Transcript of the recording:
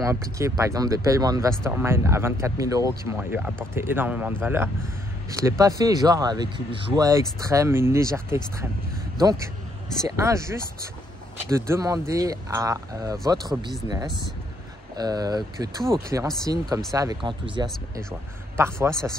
Impliqué par exemple des paiements de mastermind à 24 000 euros qui m'ont apporté énormément de valeur. Je ne l'ai pas fait genre avec une joie extrême, une légèreté extrême. Donc, c'est injuste de demander à votre business que tous vos clients signent comme ça avec enthousiasme et joie. Parfois, ça se